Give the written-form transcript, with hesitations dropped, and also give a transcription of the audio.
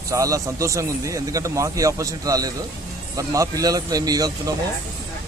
చాలా సంతోషంగా ఉంది. ఎందుకంటే మాకు ఈ ఆపర్చునిటీ రాలేదు, బట్ మా పిల్లలకు మేము ఇవ్వగలుగుతున్నాము.